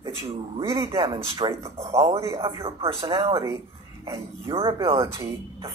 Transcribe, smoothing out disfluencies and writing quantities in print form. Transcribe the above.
that you really demonstrate the quality of your personality and your ability to